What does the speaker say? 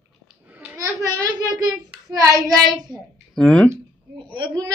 Fried rice है।